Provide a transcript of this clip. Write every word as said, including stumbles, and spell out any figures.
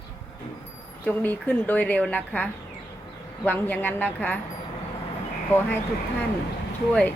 จงดีขึ้นโดยเร็วนะคะ หวังอย่างนั้นนะคะ ขอให้ทุกท่านช่วย